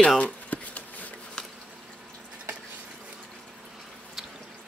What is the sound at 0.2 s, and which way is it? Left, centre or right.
Shuffling cards, left.